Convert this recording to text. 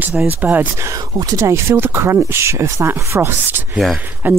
to those birds. Or today, feel the crunch of that frost. Yeah. And